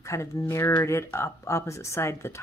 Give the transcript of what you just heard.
kind of mirrored it up opposite side the